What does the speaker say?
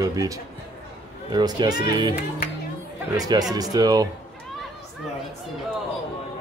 The beat. There goes Cassidy. There goes Cassidy still.